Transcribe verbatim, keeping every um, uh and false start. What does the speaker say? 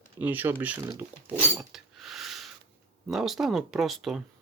І нічого більше не докуповувати. Наостанок просто.